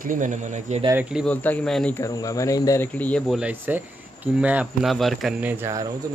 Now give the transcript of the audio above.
मैंने मना किया, डायरेक्टली बोलता कि मैं नहीं करूँगा, मैंने इनडायरेक्टली ये बोला इससे कि मैं अपना वर्क करने जा रहा हूँ। तो।